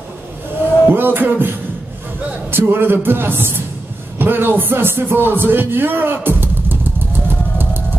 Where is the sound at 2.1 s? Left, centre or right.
Right.